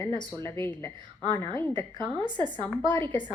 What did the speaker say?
நான் சொல்லவே இல்லை. ஆனால் இந்த காசை சம்பாதிக்க.